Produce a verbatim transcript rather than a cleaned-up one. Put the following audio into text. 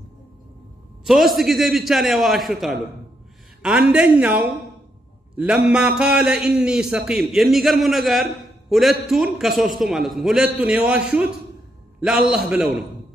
ሶስት ጊዜ ብቻ ነው የዋሹት አሉ። አንደኛው لما قال إني سقيم። የሚገርመው ነገር ሁለቱን ከሶስቱ ማለት ነው፣ ሁለቱን የዋሹት ለአላህ ብለው ነው።